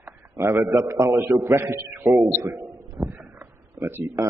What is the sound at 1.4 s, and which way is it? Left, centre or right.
Speech, right.